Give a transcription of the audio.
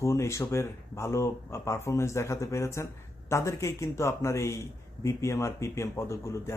খুন এইসবের ভালো পারফরমেন্স দেখাতে পেরেছেন, তাদেরকেই কিন্তু আপনার এই বিপিএম আর পিপিএম পদকগুলো দেওয়া।